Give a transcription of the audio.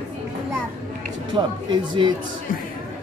Club. It's a club. Is it?